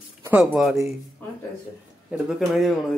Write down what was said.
বাবারে, অনেকটা আছে। এটা দোকান হয়ে যাবে মনে হয়।